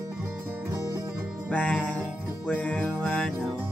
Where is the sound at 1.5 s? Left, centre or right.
Centre.